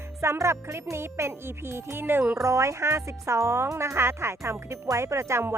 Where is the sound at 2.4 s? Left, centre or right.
Right.